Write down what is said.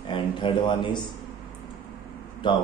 And third one is towel.